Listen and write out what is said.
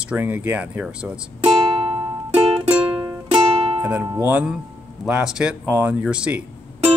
String again here. So it's, and then one last hit on your C.